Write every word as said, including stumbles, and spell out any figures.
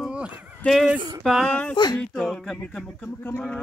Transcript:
Despacito. Come on, come on, come on, come on.